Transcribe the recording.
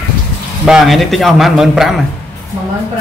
បាទថ្ងៃនេះទិញអស់ប្រហែល 15,000 ហ៎?